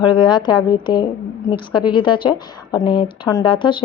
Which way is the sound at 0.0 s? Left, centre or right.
Centre.